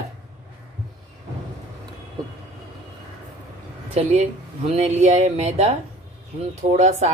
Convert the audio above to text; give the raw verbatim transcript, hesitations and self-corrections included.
चलिए, हमने लिया है मैदा, हम थोड़ा सा।